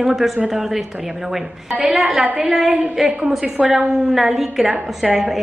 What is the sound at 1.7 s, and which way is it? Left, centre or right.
A woman's voice, centre.